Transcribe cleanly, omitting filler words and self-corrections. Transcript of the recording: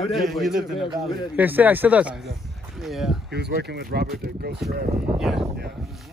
He lived in the valley. Here, say I said that. Yeah. He was working with Robert the Ghost Guerrero. Yeah. Yeah.